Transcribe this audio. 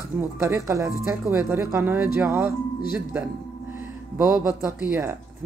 الطريقة اللي عطيتها لكم هي طريقة ناجعة جدا. بوابة طاقية.